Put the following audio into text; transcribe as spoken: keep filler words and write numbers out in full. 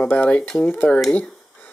About eighteen thirty.